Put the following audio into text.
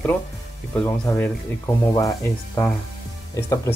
Y pues vamos a ver cómo va esta presentación.